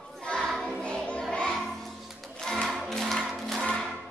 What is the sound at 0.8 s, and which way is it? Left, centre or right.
Music, centre.